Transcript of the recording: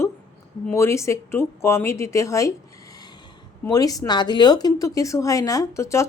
মরিচ একটু কমই দিতে হয়, মরিচ না দিলেও কিন্তু কিছু হয় না। তো।